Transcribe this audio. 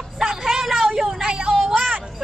สั่งให้เราอยู่ในโอวาท